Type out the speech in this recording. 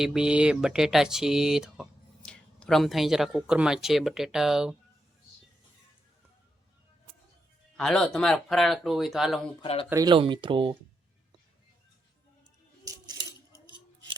બે બટેટા છે, થોડા થઈ જરા કુકરમાં છે બટેટા. હાલો, તમારે ફરાળ કરવું હોય તો હાલો, હું ફરાળ કરી લઉં મિત્રો.